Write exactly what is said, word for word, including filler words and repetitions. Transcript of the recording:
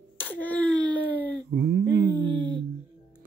Mm.